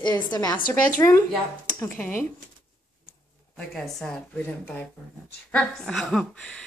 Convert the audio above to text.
Is the master bedroom? Yep. Okay. Like I said, we didn't buy furniture. So. Oh.